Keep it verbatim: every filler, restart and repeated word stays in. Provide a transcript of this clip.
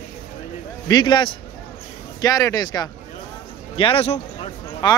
B class क्या rate है इसका? ग्यारह सौ। आठ।